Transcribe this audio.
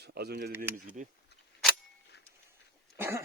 Az önce dediğimiz gibi.